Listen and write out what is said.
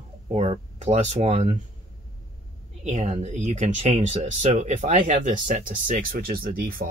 or +1, and you can change this. So if I have this set to 6, which is the default,